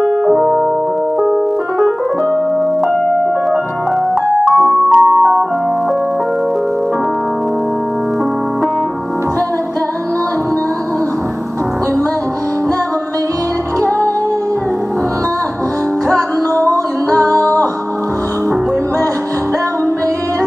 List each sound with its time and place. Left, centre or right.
0.0 s piano: centre
4.6 s music: centre
17.3 s music: left